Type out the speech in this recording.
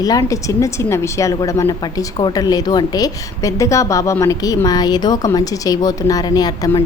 ఇలాంటి చిన్న చిన్న విషయాలు కూడా మనం పట్టించుకోవటం లేదు అంటే పెద్దగా బాబా మనకి ఏదో ఒక మంచి చేయబోతున్నారని అర్థం.